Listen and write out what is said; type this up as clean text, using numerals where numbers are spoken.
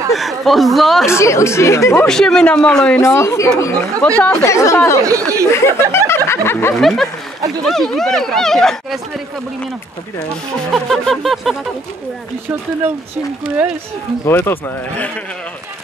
Pozor! Uši. Uši mi namaluj, no. Pocátek, pocátek. A kdo neřídí, bere prášky. Kresli rychle, bolí mě noha. Dobrý den. Když to neúčinkuješ? No letos ne.